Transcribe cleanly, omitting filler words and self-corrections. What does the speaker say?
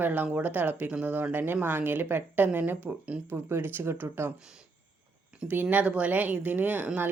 വെള്ളം കൂടെ തിളപ്പിക്കുന്നത് കൊണ്ട് തന്നെ മാങ്ങയിൽ പെട്ടെന്ന് തന്നെ പിടിച്ച് കിട്ടും കേട്ടോ. പിന്നെ അതുപോലെ ഇതിന്.